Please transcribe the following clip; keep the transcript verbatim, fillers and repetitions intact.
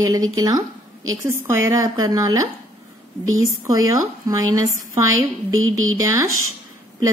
எழுதிக்கலாம். எக்ஸ் ஸ்கொயராக இருக்கிறதுனால d square minus five d d dash.